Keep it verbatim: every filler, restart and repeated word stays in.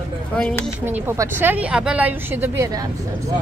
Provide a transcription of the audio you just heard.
Bo żeśmy nie popatrzyli, a Bela już się dobiera.